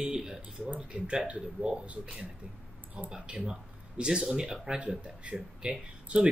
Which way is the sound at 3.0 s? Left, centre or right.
Centre.